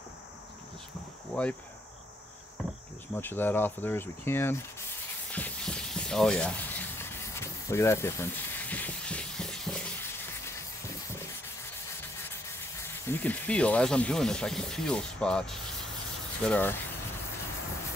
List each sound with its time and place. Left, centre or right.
1.3 s speech: centre
3.2 s rub: centre
5.3 s a sound: centre
12.0 s speech: centre
16.4 s rub: centre